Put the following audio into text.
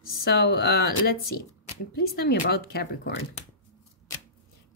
So let's see. Please tell me about Capricorn.